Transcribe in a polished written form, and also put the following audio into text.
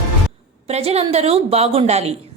ప్రజలందరూ బాగుండాలి.